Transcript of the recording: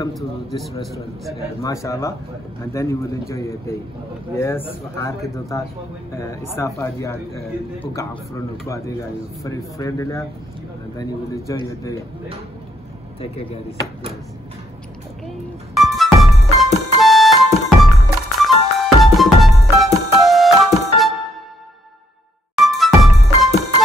Come to this restaurant, mashallah, and then you will enjoy your day. Yes, waxaa arki doontaa staff aad iyo aad u gacan furan oo ku adeegayo, very friendly ah, and then you will enjoy your day. Take care, guys. Yes. Okay.